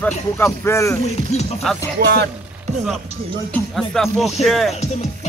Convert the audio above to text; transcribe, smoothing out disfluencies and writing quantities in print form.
Fèt pou k ap fè l. Asquad. Rasta Fòkè.